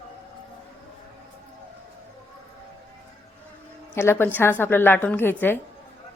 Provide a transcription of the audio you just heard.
ह्याला पण छान असं आपल्याला लाटून घ्यायचं आहे.